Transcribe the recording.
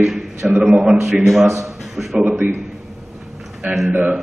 Chandramohan, Srinivas, Pushpavathi and.